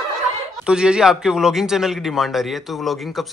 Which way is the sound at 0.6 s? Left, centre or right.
Centre.